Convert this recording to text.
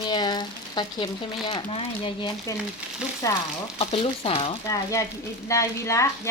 มียตาเข็มใช่ไหมย่า ไม่ยายแย้มเป็นลูกสาว เอาเป็นลูกสาว จ้ายายวีระ